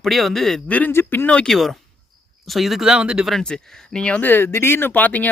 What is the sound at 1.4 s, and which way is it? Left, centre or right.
Speech, centre.